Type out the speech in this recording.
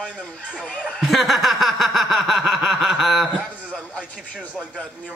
Them from. What happens is I keep shoes like that near.